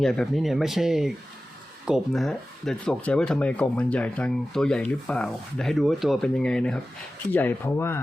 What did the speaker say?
ใหญ่แบบนี้เนี่ยไม่ใช่ กบนะฮะเดี๋ยวตกใจว่าทำไมกล่องมันใหญ่จังตัวใหญ่หรือเปล่าเดี๋ยวให้ดูว่าตัวเป็นยังไงนะครับ ที่ใหญ่เพราะว่า